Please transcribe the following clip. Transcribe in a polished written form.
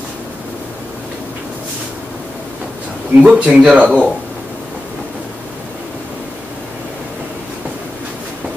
자, 공급 쟁자라도.